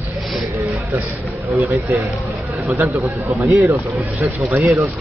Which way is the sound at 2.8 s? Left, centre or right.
Right.